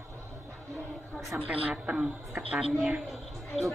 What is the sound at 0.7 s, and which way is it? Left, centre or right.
Music, right.